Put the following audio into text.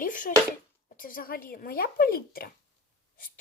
Щось. Це взагалі моя палітра?